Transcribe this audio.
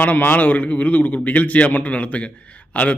மாணவர்களுக்கு விருது கொடுக்குற நிகழ்ச்சியாக மட்டும் நடத்துங்க. அதை.